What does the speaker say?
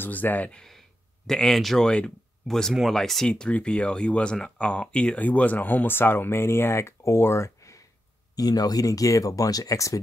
Was that the android was more like C-3PO. He wasn't a homicidal maniac, or, you know, he didn't give a bunch of